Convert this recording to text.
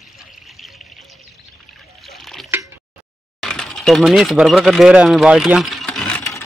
तो मनीष भर भर कर दे रहा है हमें बाल्टियाँ।